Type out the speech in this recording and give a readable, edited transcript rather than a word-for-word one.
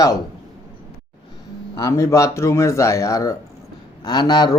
যাও। আমি বাথরুমে যাই। আর আনা।